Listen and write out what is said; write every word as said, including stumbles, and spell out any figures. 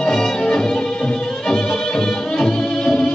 (no speech)